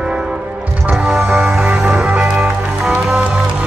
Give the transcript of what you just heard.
(no speech)